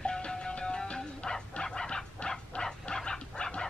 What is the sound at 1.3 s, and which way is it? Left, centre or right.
Dog, left.